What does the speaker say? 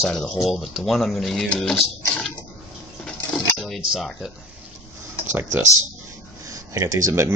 Side of the hole, but the one I'm going to use is a blade socket. It's like this. I got these at